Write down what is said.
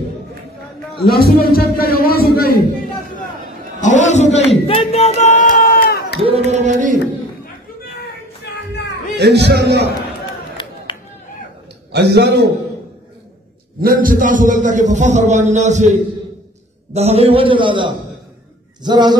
لاسونه اوچت کړئ، اواز وکړئ، اواز وکړئ. ډېره مهرباني. انشاءالله. عزیزانو، نن چې تاسو دلته کې په فخر باندې ناست یئ، د هغې وجه دا ده، زه راځم.